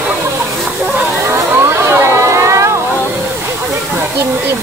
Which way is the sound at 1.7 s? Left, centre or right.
Right.